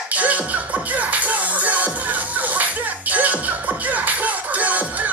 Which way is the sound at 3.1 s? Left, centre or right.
Right.